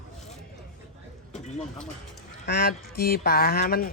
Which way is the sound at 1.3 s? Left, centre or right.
Centre.